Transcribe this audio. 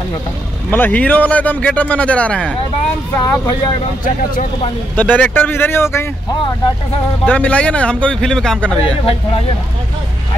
मतलब हीरो वाला एकदम गेटअप में नजर आ रहे हैं। एकदम साहब भैया, एकदम चकाचौक बानी। तो डायरेक्टर भी इधर ही हो कहीं? हाँ, डायरेक्टर साहब। जरा मिलाइए ना, हमको भी फिल्म में काम करना भैया। भाई थोड़ा आइए ना।